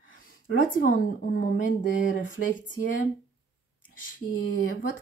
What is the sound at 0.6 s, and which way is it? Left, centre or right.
Speech, left.